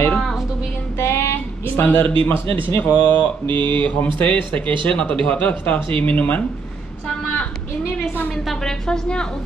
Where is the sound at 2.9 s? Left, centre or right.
Left.